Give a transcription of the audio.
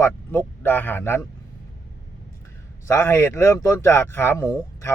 หวัดมุกดาหารนั้น สาเหตุเริ่มต้นจากขาหมูท